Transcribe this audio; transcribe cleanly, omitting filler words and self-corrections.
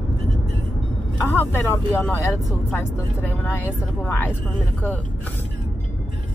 I hope they don't be on no attitude type stuff today when I ask them to put my ice cream in a cup.